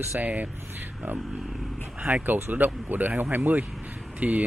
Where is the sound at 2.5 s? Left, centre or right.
Right.